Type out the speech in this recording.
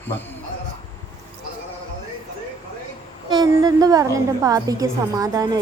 എന്തെന്ന് പറഞ്ഞിട്ടും പാപ്പിക്ക് സമാധാനം.